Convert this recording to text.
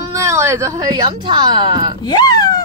咧，我哋就去飲茶。 Yeah！